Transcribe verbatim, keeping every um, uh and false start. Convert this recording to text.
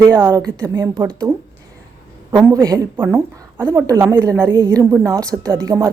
இதய ஆரோக்கியத்தை மேம்படுத்தவும் ரொம்பவே ஹெல்ப் பண்ணும். அது மட்டும் இல்லாமல் இதில் நிறைய இரும்பு, நார் சத்து அதிகமாக.